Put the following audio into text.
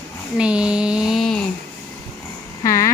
นี่ หา